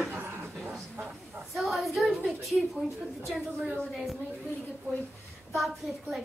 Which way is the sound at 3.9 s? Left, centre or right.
Centre.